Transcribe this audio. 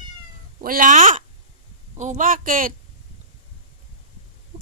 Wala? O, bakit?